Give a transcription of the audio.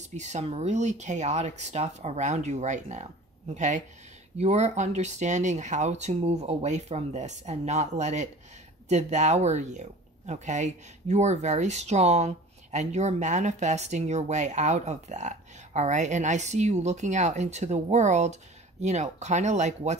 Be some really chaotic stuff around you right now, okay? You're understanding how to move away from this and not let it devour you, okay? You're very strong and you're manifesting your way out of that, all right? And I see you looking out into the world, you know, kind of like what's